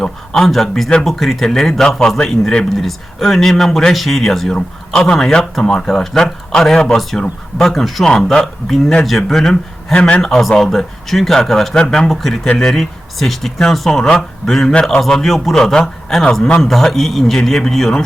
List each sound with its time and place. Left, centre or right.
0.0 s a man's voice: centre
9.9 s a man's voice: centre
10.2 s a man's voice: centre
15.0 s a man's voice: centre